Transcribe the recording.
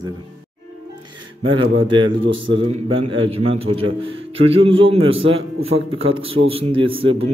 Merhaba değerli dostlarım, ben Ercüment Hoca. Çocuğunuz olmuyorsa ufak bir katkısı olsun diye size bunu